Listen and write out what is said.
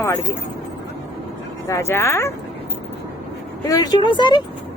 వాడికి. రాజా, ఇగో ఇటు చూడు ఒకసారి.